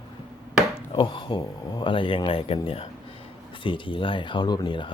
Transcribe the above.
โอ้โห อะไรยังไงกันเนี่ย สี่ทีไล่เข้ารูปนี้แล้วครับ